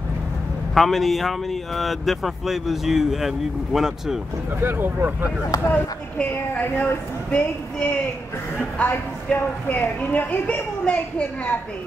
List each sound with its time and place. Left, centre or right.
0.7 s speech: centre
4.6 s speech: right
5.7 s a woman's voice: left